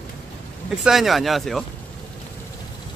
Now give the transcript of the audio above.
엑사이님 안녕하세요.